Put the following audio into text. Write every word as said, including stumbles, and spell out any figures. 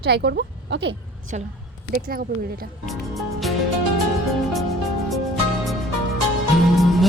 Try করবো। ওকে, চলো দেখতে থাকো পুরো ভিডিওটা।